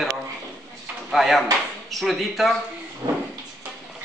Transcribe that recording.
Vai Anna, sulle dita.